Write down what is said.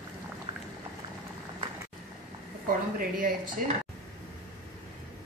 குழம்பு ரெடி ஆயிடுச்சு.